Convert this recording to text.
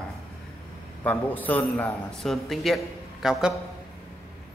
Toàn bộ sơn là sơn tĩnh điện cao cấp.